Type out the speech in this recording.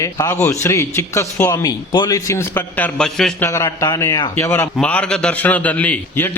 ಹಾಗೂ Shri Chikkaswamy, police inspector, Basavesh ನಗರ ಠಾಣೆಯ ಇವರ ಮಾರ್ಗದರ್ಶನದಲ್ಲಿ ಹೆಡ್.